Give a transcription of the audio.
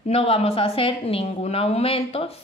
No vamos a hacer ningún aumento.